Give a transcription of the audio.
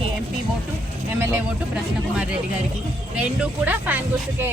MP vote, MLA vote Prasanna Kumar Reddy గారికి, రెండు కూడా ఫ్యాన్ గుర్తుకే.